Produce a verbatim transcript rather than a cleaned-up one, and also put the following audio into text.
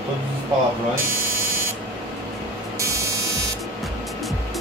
Todos os palavrões.